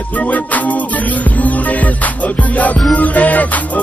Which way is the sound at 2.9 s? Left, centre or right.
Left.